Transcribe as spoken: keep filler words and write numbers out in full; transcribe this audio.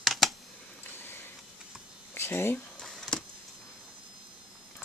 Okay.